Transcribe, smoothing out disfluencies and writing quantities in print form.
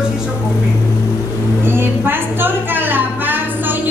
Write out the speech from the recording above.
Hizo conmigo. Pastorgala Bab.